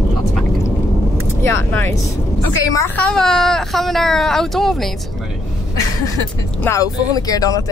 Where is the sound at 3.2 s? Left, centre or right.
Centre.